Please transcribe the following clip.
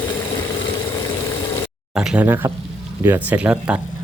ตัดแล้วนะครับ เดือดเสร็จแล้วตัด